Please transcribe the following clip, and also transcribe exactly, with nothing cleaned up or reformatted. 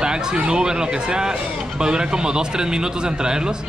Taxi, un Uber, lo que sea. Va a durar como dos, tres minutos en traerlos.